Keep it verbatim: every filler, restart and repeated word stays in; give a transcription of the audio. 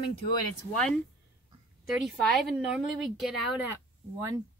Coming to it. It's one thirty-five, and normally we get out at one.